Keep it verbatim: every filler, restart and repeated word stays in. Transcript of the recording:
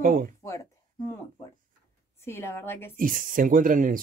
Muy fuerte, muy fuerte. Sí, la verdad que sí. Y se encuentran en el